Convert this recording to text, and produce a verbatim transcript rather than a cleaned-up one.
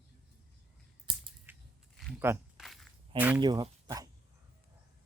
ก่อน ให้ยังอยู่ครับไป